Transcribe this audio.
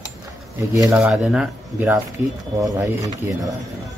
एक ये लगा देना ग्राफ की, और भाई एक ये लगा देना।